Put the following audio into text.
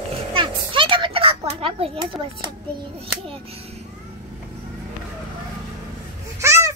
Nah, hai teman-teman, aku harap kalian semua sehat. Halo.